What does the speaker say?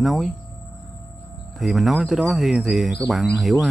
Nói thì mình nói tới đó thì các bạn hiểu.